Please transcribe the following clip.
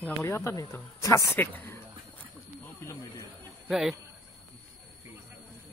Nggak kelihatan itu. Asik. Oh, film ya dia. Nggak ya?